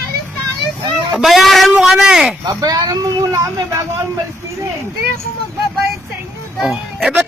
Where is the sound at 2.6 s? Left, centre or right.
Right.